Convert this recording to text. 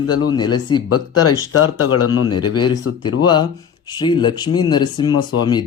ನೆಲೆಸಿ ಭಕ್ತರ ಇಷ್ಟಾರ್ಥಗಳನ್ನು ನೆರವೇರಿಸುತ್ತಿರುವ ಶ್ರೀ ಲಕ್ಷ್ಮೀ ನರಸಿಂಹಸ್ವಾಮಿ.